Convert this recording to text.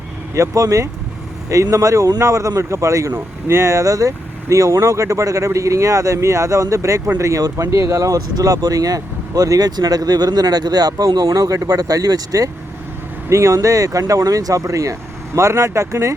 எப்போவுமே இந்த மாதிரி உண்ணாவிரதம் இருக்க பழகிக்கணும். அதாவது நீங்கள் உணவு கட்டுப்பாடு கடைபிடிக்கிறீங்க, அதை வந்து பிரேக் பண்ணுறீங்க. ஒரு பண்டிகை காலம், ஒரு சுற்றுலா போகிறீங்க, ஒரு நிகழ்ச்சி நடக்குது, விருந்து நடக்குது, அப்போ உங்கள் உணவு கட்டுப்பாடை தள்ளி வச்சுட்டு நீங்கள் வந்து கண்ட உணவையும் சாப்பிட்றீங்க. மறுநாள் டக்குன்னு.